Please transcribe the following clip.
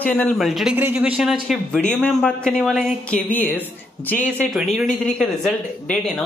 Channel multi degree education. आज के video में हम बात करने वाले हैं KVS JSA 2023 का result date announce.